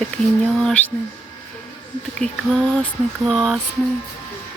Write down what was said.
Такий няшний, такий класний, класний.